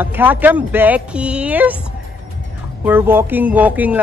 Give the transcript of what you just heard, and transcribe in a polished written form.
Kakambekis! We're walking, walking lang.